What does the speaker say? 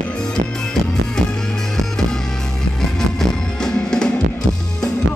(no speech)